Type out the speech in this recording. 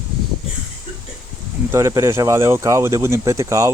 Ми теж переживали о каву, де будемо пити каву.